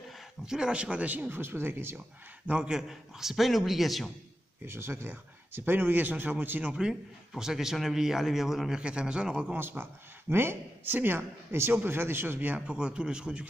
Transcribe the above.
Donc tous les Rashi Chodashim, il faut se poser la question. Donc, c'est pas une obligation, que je sois clair. C'est pas une obligation de faire Motzi non plus. Pour ça que si on oublie Ya'aleh Veyavo dans le Birkat Hamazon, on recommence pas. Mais c'est bien. Et si on peut faire des choses bien pour tout le scout du